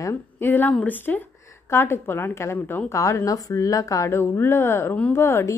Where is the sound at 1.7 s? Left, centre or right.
Left.